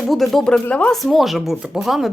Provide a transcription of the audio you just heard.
Буде добре для вас, може бути погано.